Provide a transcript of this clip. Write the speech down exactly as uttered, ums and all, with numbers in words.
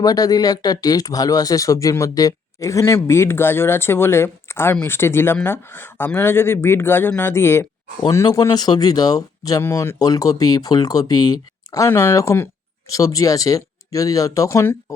বাটা দিলে একটা টেস্ট ভালো আসে সবজির মধ্যে। এখানে বিট গাজর আছে বলে আর মিষ্টি দিলাম না। আপনারা যদি বিট গাজর না দিয়ে অন্য কোনো সবজি দাও, যেমন ওলকপি, ফুলকপি, আর নানা রকম সবজি আছে, যদি দাও তখন।